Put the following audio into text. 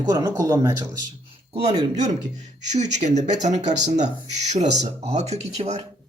Oranı kullanmaya çalışacağım. Kullanıyorum. Diyorum ki şu üçgende beta'nın karşısında şurası a kök 2 var.